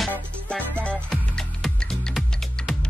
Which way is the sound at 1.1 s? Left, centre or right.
Centre.